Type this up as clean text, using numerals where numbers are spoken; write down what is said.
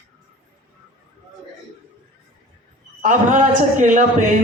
आभाळाचं केलं पेन.